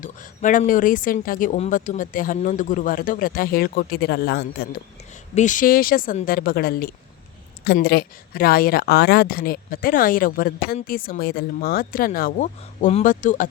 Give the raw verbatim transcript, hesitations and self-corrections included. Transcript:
Madam, ನೀವು ರೀಸೆಂಟಾಗಿ ಒಂಬತ್ತು ಮತ್ತು ಹನ್ನೊಂದು ಗುರುವಾರದ ವ್ರತ ಹೇಳ್ಕೊಟ್ಟಿದ್ದೀರಲ್ಲ ಅಂತಂದು. ವಿಶೇಷ ಸಂದರ್ಭಗಳಲ್ಲಿ ಅಂದರೆ ರಾಯರ ಆರಾಧನೆ ಮತ್ತು ರಾಯರ ವರ್ಧಂತಿ ಸಮಯದಲ್ಲಿ ಮಾತ್ರ ನಾವು ಒಂಬತ್ತು.